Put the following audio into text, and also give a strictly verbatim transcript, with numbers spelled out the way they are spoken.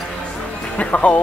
No.